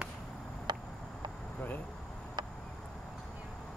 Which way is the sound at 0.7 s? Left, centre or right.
Right.